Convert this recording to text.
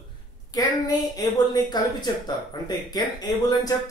Can ని able ని కలిపి చెప్తారు, అంటే can able అని చెప్తారు.